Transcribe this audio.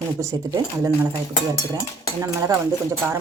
உப்பு சேர்த்துட்டு அதில் இந்த மிளகாயை கொட்டி வறுத்துக்கிறேன். ஏன்னா மிளகாய் வந்து கொஞ்சம் காரம்.